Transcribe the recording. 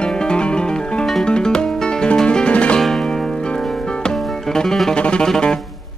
(no speech)